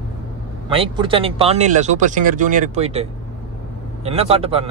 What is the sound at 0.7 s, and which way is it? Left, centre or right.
Speech, centre.